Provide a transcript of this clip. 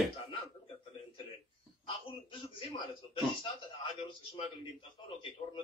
እና አንተም ቀጥለህ እንትንህን አሁን ብዙ ጊዜ ማለት ነው በዚህ ሰዓት ሀገር ውስጥ ሽማግሌም ጠፍቷል። Okay፣ ጦርነት።